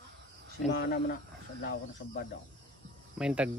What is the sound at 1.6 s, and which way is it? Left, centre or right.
Speech, left.